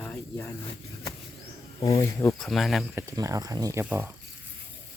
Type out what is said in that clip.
ย้ายมา โอ้ย อุบเข้ามานำก็จะมาเอาคันนี้ก็บ่